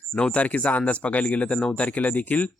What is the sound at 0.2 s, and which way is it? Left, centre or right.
A man's voice, left.